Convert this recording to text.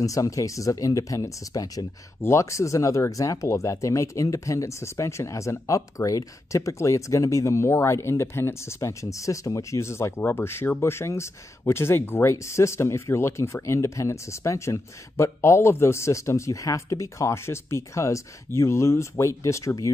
In some cases of independent suspension. Lux is another example of that. They make independent suspension as an upgrade. Typically, it's going to be the MORryde independent suspension system, which uses like rubber shear bushings, which is a great system if you're looking for independent suspension. But all of those systems, you have to be cautious because you lose weight distribution.